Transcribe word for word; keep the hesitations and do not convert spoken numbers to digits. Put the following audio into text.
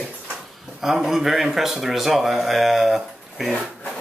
I'm, I'm very impressed with the result. I, I uh, we.